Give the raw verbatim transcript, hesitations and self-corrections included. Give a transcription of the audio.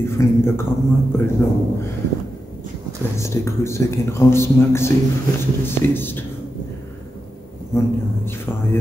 Von ihm bekommen habe. Also beste Grüße gehen raus, Maxi, falls du das siehst. Und ja, ich fahre jetzt.